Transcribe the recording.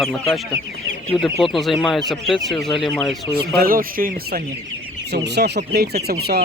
Гарна качка. Люди плотно займаються птицею, взагалі мають свою ферму. Вирощуємо самі. Це все, що птиця, це все.